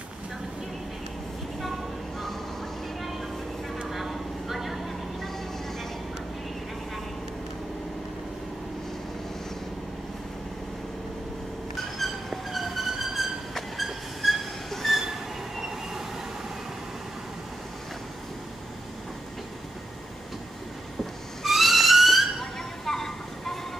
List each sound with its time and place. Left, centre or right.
1.6 s vehicle: centre
3.0 s train: centre
3.8 s vehicle: centre
11.7 s train: centre
21.5 s a sound: centre
22.4 s a sound: centre